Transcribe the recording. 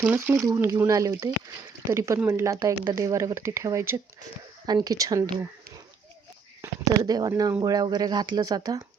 इथूनच मी धुवून घेऊन आले होते, तरी पण म्हटलं आता एकदा देवाऱ्यावरती ठेवायचे, आणखी छान धुवू. तर देवांना आंघोळ्या वगैरे घातलंच आता.